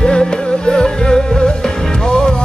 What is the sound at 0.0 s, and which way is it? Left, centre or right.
Music, centre.